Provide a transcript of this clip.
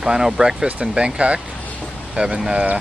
Final breakfast in Bangkok, having